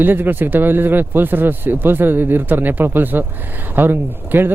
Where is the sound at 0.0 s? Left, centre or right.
Right.